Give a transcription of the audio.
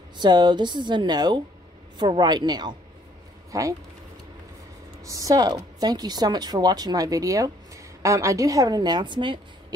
So this is a no for right now. Okay. So thank you so much for watching my video. I do have an announcement.